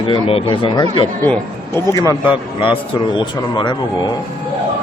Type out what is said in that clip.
이제 뭐 더 이상 할 게 없고 꼬부기만 딱 라스트로 5,000원만 해보고.